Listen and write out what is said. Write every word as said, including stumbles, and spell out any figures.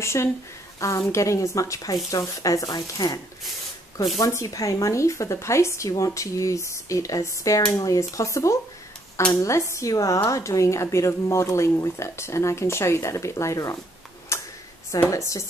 Um, getting as much paste off as I can, because once you pay money for the paste, you want to use it as sparingly as possible, unless you are doing a bit of modeling with it, and I can show you that a bit later on. So let's just